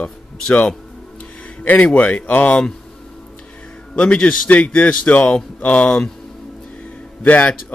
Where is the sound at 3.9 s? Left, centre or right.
Left.